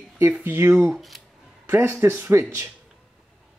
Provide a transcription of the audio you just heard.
If you press the switch,